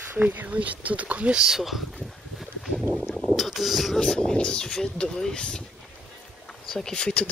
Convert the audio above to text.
Foi onde tudo começou. Todos os lançamentos de V2. Só que foi tudo.